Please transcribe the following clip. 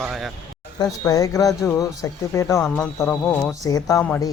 Friends, Prayagraj శక్తిపీఠం అనంతరము సీతామఢి.